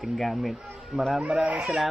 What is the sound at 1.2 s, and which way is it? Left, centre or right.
Speech, right.